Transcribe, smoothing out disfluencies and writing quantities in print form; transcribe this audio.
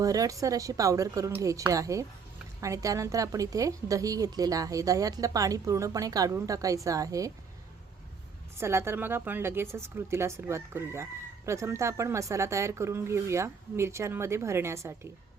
भरडसर अशी पावडर करून घ्यायची आहे. आणि त्यानंतर आपण इथे दही घेतलेलं आहे. दह्यातलं पाणी पूर्णपणे काढून टाकायचं आहे. चला तर मग आपण लगेचच कृतीला सुरुवात करूया. प्रथमतः आपण मसाला तयार करून घेऊया मिरच्यांमध्ये भरण्यासाठी.